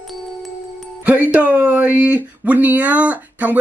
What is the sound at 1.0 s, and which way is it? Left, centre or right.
Speech, right.